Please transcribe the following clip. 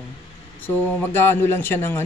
So mag-aano lang siya ng